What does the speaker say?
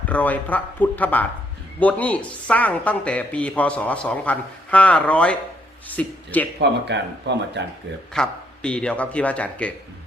รอยพระพุทธบาท โบสถ์นี้สร้างตั้งแต่ปีพ.ศ. 2517 พ่อมาการพ่อมาจารย์เกิด ครับ ปีเดียวกับที่พระอาจารย์เกิด